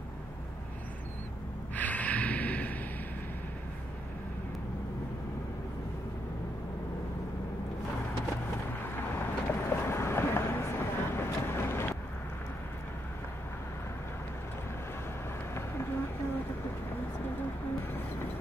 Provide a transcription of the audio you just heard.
Here, let me see that. Do you want to look at the dress?